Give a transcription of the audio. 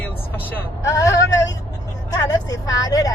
Nails farsa. เออเลยทาเล็บสีฟ้าด้วยนะ